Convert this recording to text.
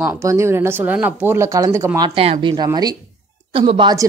அப்போ வந்து இவர் என்ன சொல்றாரு, நான் போரில் கலந்துக்க மாட்டேன் அப்படின்ற மாதிரி நம்ம பாஜி.